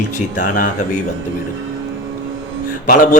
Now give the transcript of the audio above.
மகிழ்ச்சி தானாகவே வந்துவிடும். பல.